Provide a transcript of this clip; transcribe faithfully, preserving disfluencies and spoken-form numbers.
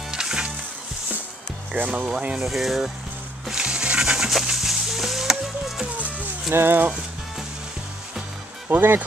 Grab my little handle here. Now, we're gonna